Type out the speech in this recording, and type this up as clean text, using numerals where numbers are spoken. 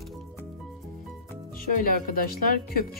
Şöyle arkadaşlar küp